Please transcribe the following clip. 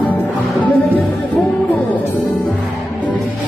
Merrequeiro de fundo.